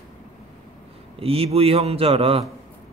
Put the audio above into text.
EV 형자라.